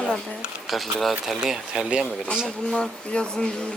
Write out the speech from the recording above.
40 lira terliğe mi vereceksin? Ama bunlar yazın değil.